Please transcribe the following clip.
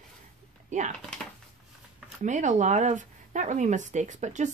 Yeah. I made a lot of, not really mistakes, but just